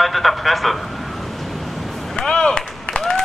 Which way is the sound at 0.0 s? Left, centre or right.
Centre.